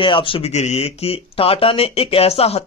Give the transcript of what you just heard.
है आप सभी के लिए कि टाटा ने एक ऐसा।